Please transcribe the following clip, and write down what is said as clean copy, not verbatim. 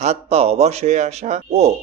হাত পা অবশ হয়ে আসা ও।